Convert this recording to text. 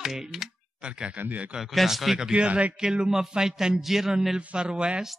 Përchè, ch'a dija, còsa a l'é capità? Ch'as figure che l'oma fàit un giro nel Far West.